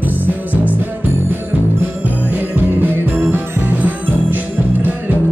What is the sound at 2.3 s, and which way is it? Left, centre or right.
Music, right.